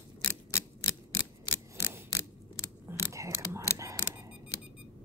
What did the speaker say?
Okay, come on.